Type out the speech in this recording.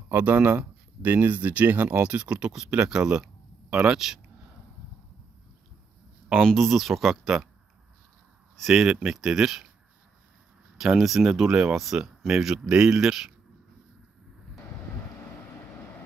Adana Denizli Ceyhan 649 plakalı araç Andızlı sokakta seyretmektedir. Kendisinde dur levhası mevcut değildir.